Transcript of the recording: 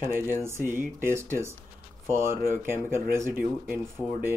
Agency tests for chemical residue in food.